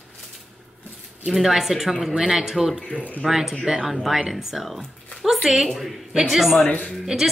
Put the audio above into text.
Even though I said Trump would win, I told Brian to bet on Biden, so we'll see. It just